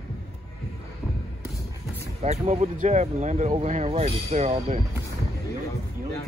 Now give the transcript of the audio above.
Back him up with the jab and land that overhand right. It's there all day.